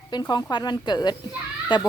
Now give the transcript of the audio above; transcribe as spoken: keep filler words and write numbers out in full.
เป็นของขวัญวันเกิด แต่บ่